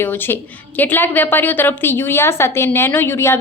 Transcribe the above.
રહ્યો છે. કેટલાક વેપારીઓ તરફથી યુરિયા સાથે નેનો યુરિયા.